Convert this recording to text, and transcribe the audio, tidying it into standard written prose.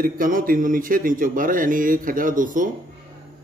3 9, 3 दूनी 6, 3 चौक 12, यानी 1200।